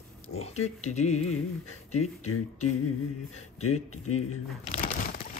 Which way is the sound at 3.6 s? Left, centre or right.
Left.